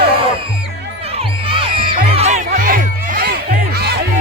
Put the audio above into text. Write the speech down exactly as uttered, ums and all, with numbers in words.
ตีตีตีตี